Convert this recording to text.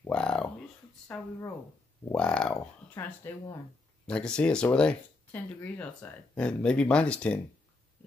Wow. That's how we roll. Wow. I'm trying to stay warm. I can see it. So are they. 10 degrees outside. And maybe minus 10.